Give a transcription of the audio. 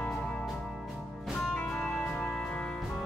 (no speech)